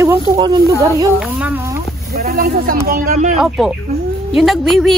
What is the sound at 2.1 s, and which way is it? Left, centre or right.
Speech, right.